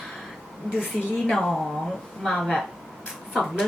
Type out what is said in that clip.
ดูซีรีส์น้องมาแบบ สองเรื่อง